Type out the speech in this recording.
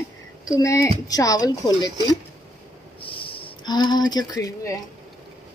तो मैं चावल खोल लेती हूँ। हाँ, क्या खुशबू है।